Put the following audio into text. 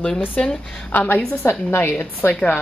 Lumison. I use this at night. It's like a